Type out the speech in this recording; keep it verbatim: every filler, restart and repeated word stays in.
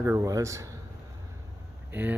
Was. And